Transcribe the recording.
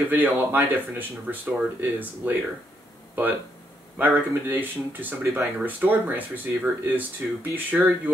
A video on what my definition of restored is later, but my recommendation to somebody buying a restored Marantz receiver is to be sure you